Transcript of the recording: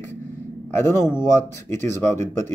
I don't know what it is about it, but